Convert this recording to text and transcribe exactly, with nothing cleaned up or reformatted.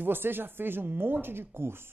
Se você já fez um monte de curso,